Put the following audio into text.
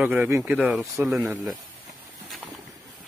قريبين كده رص لنا.